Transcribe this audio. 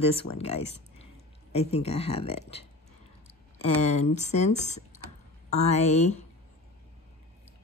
This one, guys. I think I have it. And since I